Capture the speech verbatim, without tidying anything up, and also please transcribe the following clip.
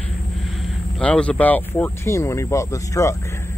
And I was about fourteen when he bought this truck.